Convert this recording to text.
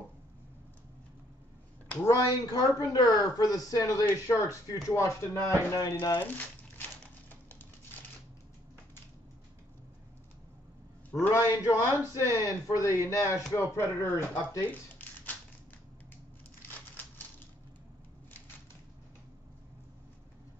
Ryan Carpenter for the San Jose Sharks, Future Watch to 999. Ryan Johansen for the Nashville Predators update.